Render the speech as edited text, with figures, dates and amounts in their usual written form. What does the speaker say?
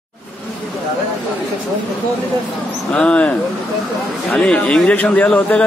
हा, आणि इंजेक्शन द्यायला होते का?